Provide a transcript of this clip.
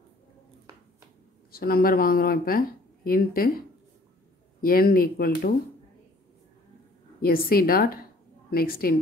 So number வாங்குகிறோம் இப்போ. Int n equal to sc dot next int.